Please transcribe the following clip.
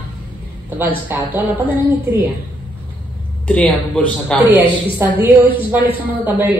Τα βάζεις κάτω, αλλά πάντα να είναι τρία. Τρία που μπορείς να κάνεις. Τρία, γιατί στα δύο έχεις βάλει αυτόματα ταμπέλα.